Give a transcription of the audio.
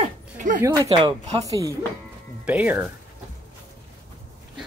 You're like a puffy bear.